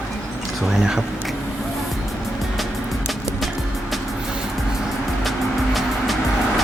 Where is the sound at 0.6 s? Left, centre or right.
Centre.